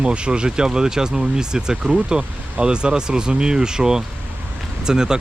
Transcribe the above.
Що життя в величезному місті — це круто, але зараз розумію, що це не так.